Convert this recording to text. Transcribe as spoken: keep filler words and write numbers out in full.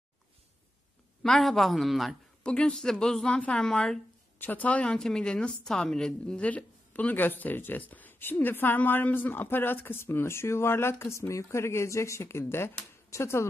Merhaba hanımlar. Bugün size bozulan fermuar çatal yöntemiyle nasıl tamir edilir bunu göstereceğiz. Şimdi fermuarımızın aparat kısmını, şu yuvarlak kısmı yukarı gelecek şekilde çatalımızı